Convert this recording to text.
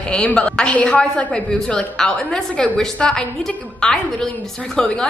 Pain, but I hate how I feel like my boobs are like out in this. Like I wish that I literally need to start clothing line.